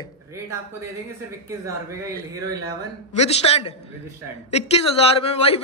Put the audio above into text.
Rate आपको दे देंगे सिर्फ 21,000 रुपए का hero 11 with stand. With stand. 21,000 में भाई।